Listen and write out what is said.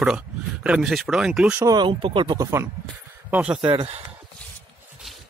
Pro, Redmi 6 Pro, incluso un poco el Pocophone. Vamos a hacer.